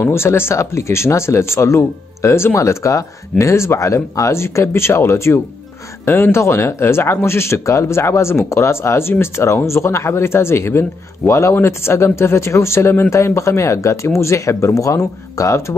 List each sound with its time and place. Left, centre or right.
0.0 s speech: left